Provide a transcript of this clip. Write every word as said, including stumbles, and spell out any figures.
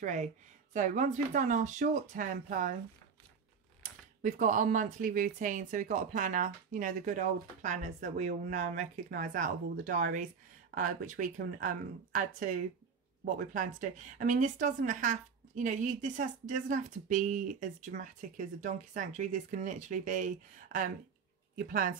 Through. So once we've done our short-term plan, we've got our monthly routine. So we've got a planner, you know, the good old planners that we all know and recognise out of all the diaries, uh, which we can um, add to what we plan to do. I mean, this doesn't have, you know, you this has doesn't have to be as dramatic as a donkey sanctuary. This can literally be um, your plans.